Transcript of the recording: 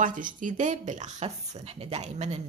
جديدة. بالأخص نحن دائما.